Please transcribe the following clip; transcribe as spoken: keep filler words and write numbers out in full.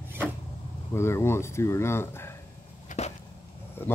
Whether it wants to or not.